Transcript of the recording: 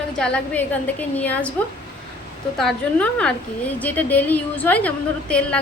যা লাগবে এখান থেকে নিয়ে আসবো। তো তার জন্য আর কি, এই যেটা ডেলি ইউজ হয়, যেমন ধরো তেল।